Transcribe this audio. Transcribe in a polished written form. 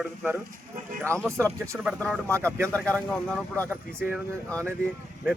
అడుగుతున్నారు. గ్రామస్తులు అబ్జెక్షన్ పెడుతున్నప్పుడు మాకు అభ్యంతరకరంగా ఉందన్నప్పుడు అక్కడ తీసేయడం అనేది మేము.